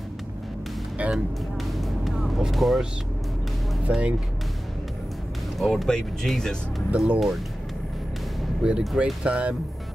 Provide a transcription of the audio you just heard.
And of course, thank old baby Jesus, the Lord. We had a great time.